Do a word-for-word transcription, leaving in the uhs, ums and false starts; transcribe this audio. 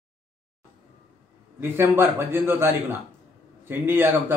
December పద్దెనిమిదో తారీఖున చండీయాగంతో.